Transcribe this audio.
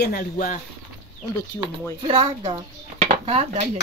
Narua undu ti umwe. Biranga kanda.